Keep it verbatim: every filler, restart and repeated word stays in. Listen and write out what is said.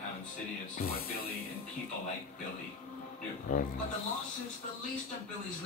Insidious what Billy and people like Billy do. But the lawsuit's the least of Billy's.